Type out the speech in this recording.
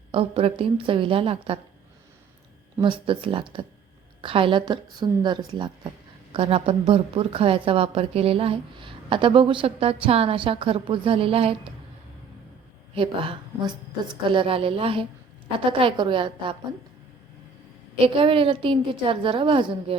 अप्रतिम चवीला लागतात, मस्तच लागतात खायला, तर सुंदरच लागतात, कारण आपण भरपूर खव्याचा वापर केलेला आहे. आता बघू शकता छान अशा खरपूस झालेल्या आहेत. हे पहा, मस्तच कलर आलेला आहे. आता काय करूया, आता आपण एका वेळेला 3 ते 4 जरा भाजून घेऊया.